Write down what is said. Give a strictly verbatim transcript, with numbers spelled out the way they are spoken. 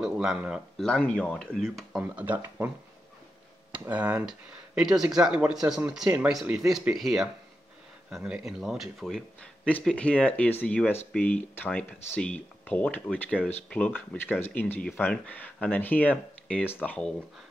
Little lanyard, lanyard loop on that one, and it does exactly what it says on the tin. Basically, this bit here, I'm gonna enlarge it for you. This bit here is the U S B type C port, which goes plug, which goes into your phone, and then here is the whole